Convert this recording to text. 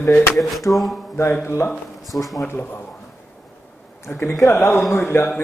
ഏറ്റവും ഇതായിട്ടുള്ള സൂക്ഷ്മമായിട്ടുള്ള ഭാഗമാണ്. കെമിക്കൽ അല്ലാതെ ഒന്നുമില്ല.